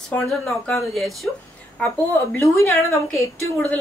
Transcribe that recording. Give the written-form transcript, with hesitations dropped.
Response നോക്കാമെന്ന് വിചാരിച്ചു. അപ്പോൾ ബ്ലൂവിനാണ് നമുക്ക് ഏറ്റവും കൂടുതൽ.